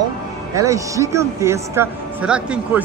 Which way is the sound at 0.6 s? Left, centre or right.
Centre.